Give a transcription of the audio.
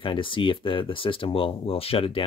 Kind of see if the system will shut it down.